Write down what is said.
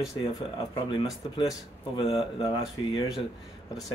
Obviously, I've probably missed the place over the last few years. At